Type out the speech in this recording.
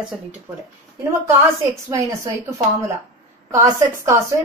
சொல்லிட்டு போறேன். இனிமே cos X minus ஒய்க்கு formula cos x cos y.